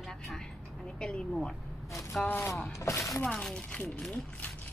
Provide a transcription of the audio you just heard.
นะคะ อันนี้เป็นรีโมท แล้วก็ ที่วางมือถือ